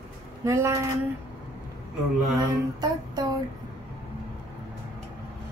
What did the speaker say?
នៅឡាន នៅឡាន តូចតូច។